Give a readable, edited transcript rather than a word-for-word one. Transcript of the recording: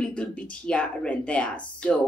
Little bit here and there. So.